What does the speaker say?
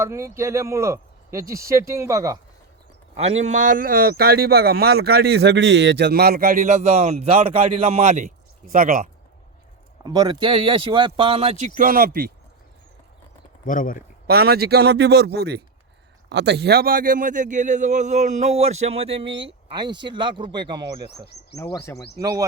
फवारणी केल्यामुळं याची सेटिंग बघा आणि माल काडी बघा, माल काडी सगळी आहे याच्यात. माल काडीला जाड काडीला माल आहे सगळा. बरं, त्या याशिवाय पानाची कॅनॉपी. बरोबर. पानाची कॅनॉपी भरपूर आहे. आता ह्या बागेमध्ये गेले जवळजवळ 9 वर्षामध्ये मी 80 लाख रुपये कमावले सर. 9 वर्षामध्ये. 9.